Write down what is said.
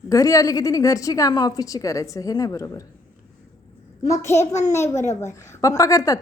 घरी आली की तिने घरची कामं ऑफिसची करायचं, हे नाही बरोबर. मग हे पण नाही बरोबर. पप्पा करतात.